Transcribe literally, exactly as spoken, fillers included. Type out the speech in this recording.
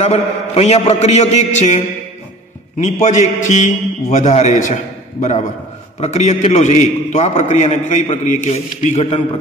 બરાબર? તો અહીંયા પ્રક્રિયક એક છે, નિપજ એકથી વધારે છે, બરાબર? પ્રક્રિયક કેટલો છે? એક. તો આ પ્રક્રિયાને કઈ પ્રક્રિયા કહેવાય? વિઘટન.